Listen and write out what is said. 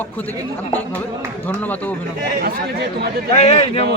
পক্ষ থেকে আন্তরিকভাবে ধন্যবাদ ও অভিনন্দন। আজকে যে তোমাদের।